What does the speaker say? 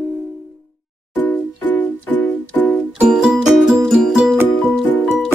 (no speech)